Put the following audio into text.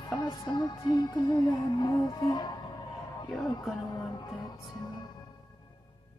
Find something good that movie, you're gonna want that too.